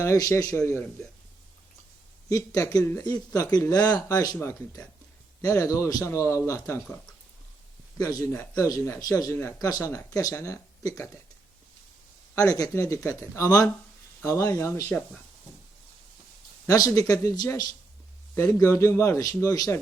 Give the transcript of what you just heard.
Sana üç şey söylüyorum diyor. İttakillah haysuma kunte. Nerede olursan ol Allah'tan kork. Gözüne, özüne, sözüne, kasana, kesene dikkat et. Hareketine dikkat et. Aman, aman yanlış yapma. Nasıl dikkat edeceğiz? Benim gördüğüm vardı. Şimdi o işler